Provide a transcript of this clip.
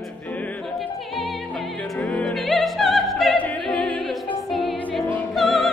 Kokettieret, wir schmachten, ich fixieret.